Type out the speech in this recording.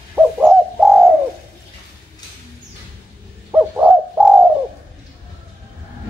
(no speech)